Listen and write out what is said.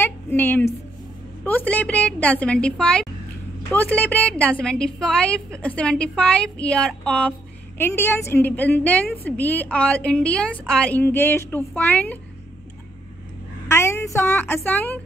Names. To celebrate the 75 year of Indians' independence, we all Indians are engaged to find unsung.